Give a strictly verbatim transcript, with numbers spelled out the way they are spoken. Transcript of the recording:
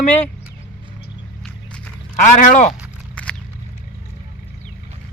તમે. હાર હેડો.